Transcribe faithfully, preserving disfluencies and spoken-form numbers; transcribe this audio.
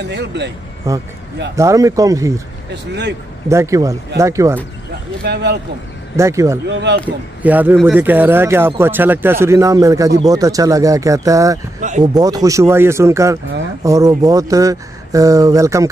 Ben heel blij. Okay. Ja. Daarom ik kom hier. Is leuk. Dankjewel, dankjewel. Ja, je bent welkom. Dankjewel. You're welcome. ये आदमी मुझे कह रहा है कि आपको अच्छा लगता है सूरीनाम। मैंने कहा जी बहुत अच्छा लगा है। कहता है वो बहुत खुश हुआ ये सुनकर और वो बहुत welcome.